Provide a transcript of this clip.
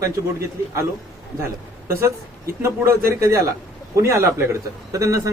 लोकांची बोट घेतली, आलो, झालं. तसंच इथनं पुढं जरी कधी आला, कोणी आला आपल्याकडचं, तर त्यांना.